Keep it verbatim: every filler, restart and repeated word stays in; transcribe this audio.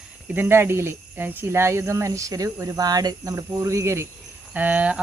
ഇതിന്റെ അടിയിൽ ശിലായുഗ മനുഷ്യർ ഒരുപാട്, നമ്മുടെ പൂർവികർ.